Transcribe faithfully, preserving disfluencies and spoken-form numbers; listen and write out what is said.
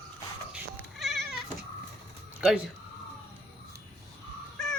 കഴിച്ചു.